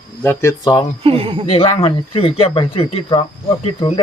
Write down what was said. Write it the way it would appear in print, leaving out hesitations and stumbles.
อย่าติดสอง เลขล่างมันซื้อแก้ไปซื้อติดสองว่าติดศูนย์